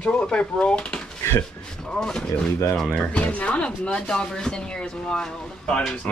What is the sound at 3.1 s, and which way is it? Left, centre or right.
Speech, left.